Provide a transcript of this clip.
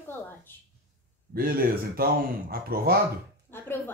Chocolate. Beleza, então aprovado? Aprovado.